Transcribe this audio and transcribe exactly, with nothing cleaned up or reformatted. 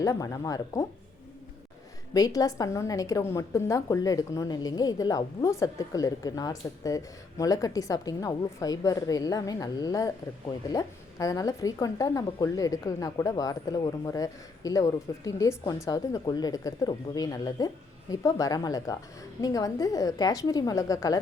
மணமாக இருக்கும். Weight loss பண்ணணும்னு நினைக்கிறவங்க மட்டும்தான் கொள்ளு எடுக்கணும்னு இல்லைங்க. இதில் அவ்வளோ சத்துக்கள் இருக்குது. நார் சத்து, முளை கட்டி சாப்பிட்டிங்கன்னா அவ்வளோ ஃபைபர் எல்லாமே நல்லா இருக்கும் இதில். அதனால் ஃப்ரீக்வெண்ட்டாக நம்ம கொள்ளு எடுக்கலைனா கூட வாரத்தில் ஒரு முறை இல்லை ஒரு ஃபிஃப்டீன் டேஸ்க்கு ஒன்ஸாவது இந்த கொள்ளு எடுக்கிறது ரொம்பவே நல்லது. இப்போ வரமிளகா, நீங்கள் வந்து காஷ்மீரி மிளகா கலர்.